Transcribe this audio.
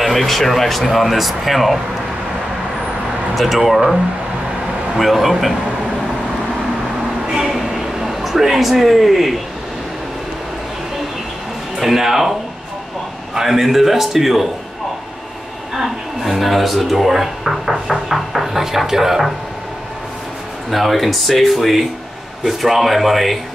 I make sure I'm actually on this panel. The door will open. Crazy! And now I'm in the vestibule. And now there's the door, and I can't get out. Now I can safely withdraw my money.